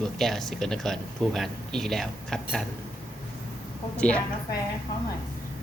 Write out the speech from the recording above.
บัวแก้วสกลนครภูพานอีกแล้วครับท่าน โฆษณากาแฟให้เขาหน่อย